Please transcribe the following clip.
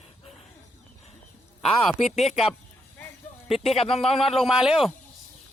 อ้าวพี่ติ๊กกับน้องๆน็อตลงมาเร็ว